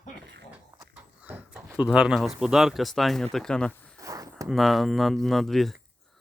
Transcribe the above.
Тут гарна господарка, стайня така на дві.